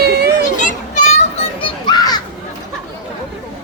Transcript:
You can fell from the top.